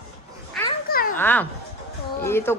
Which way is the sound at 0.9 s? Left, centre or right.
Left.